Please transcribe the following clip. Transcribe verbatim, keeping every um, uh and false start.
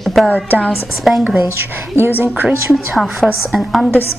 About dance as language, using rich metaphors and undiscovered.